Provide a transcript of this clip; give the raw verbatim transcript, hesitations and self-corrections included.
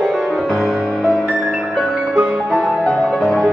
(no speech)